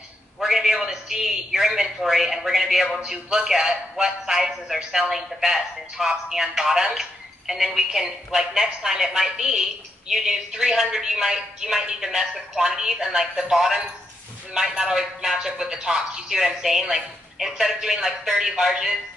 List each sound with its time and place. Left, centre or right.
0.4 s a man's voice: centre